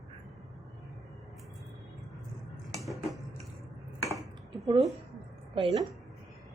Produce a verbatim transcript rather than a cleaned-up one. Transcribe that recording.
ఇప్పుడు పైన.